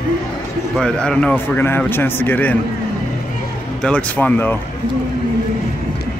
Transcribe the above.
But I don't know if we're gonna have a chance to get in. That looks fun though.